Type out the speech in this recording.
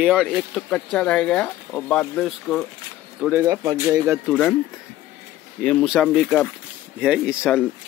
और एक तो कच्चा रह गया और बाद में उसको तोड़ेगा, पक जाएगा तुरंत। ये मौसम्बी का है, इस साल।